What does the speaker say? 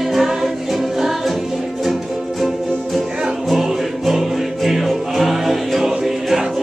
I do love you. Holy moly, me oh my, you're the apple.